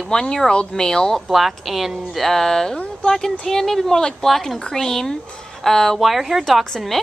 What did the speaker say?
1-year-old male, black and tan, maybe more like black and cream, Wirehaired Dachshund mix.